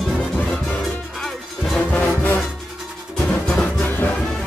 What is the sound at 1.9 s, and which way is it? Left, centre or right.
Music, left.